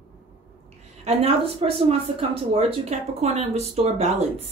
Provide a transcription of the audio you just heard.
And now this person wants to come towards you, Capricorn, and restore balance.